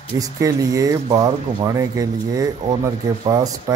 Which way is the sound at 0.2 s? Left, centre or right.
Centre.